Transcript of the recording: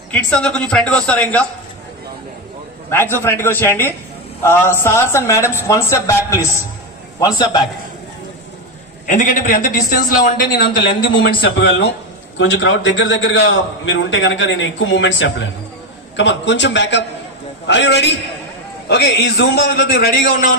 Kids అందరూ కొంచెం ఫ్రంట్కి వస్తారు, ఇంకా మాక్సిమం ఫ్రంట్కి వచ్చేయండి. Sirs and madams, one step back please, one step back. ఎందుకంటే మీరు ఎంత డిస్టెన్స్ లో ఉంటే నేను అంత లెంత్ మూమెంట్స్ చెప్పగలను. కొంచెం క్రౌడ్ దగ్గర దగ్గరగా మీరు ఉంటే కనుక నేను ఎక్కువ మూమెంట్స్ చెప్పలేను. కమన్, కొంచెం backup. Are you ready? Okay, ఈ జూంబా లో మీరు రెడీగా ఉన్నాం.